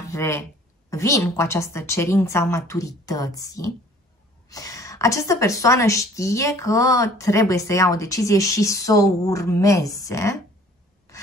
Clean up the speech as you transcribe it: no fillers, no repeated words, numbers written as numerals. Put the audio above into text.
Vin cu această cerință a maturității. Această persoană știe că trebuie să ia o decizie și să o urmeze.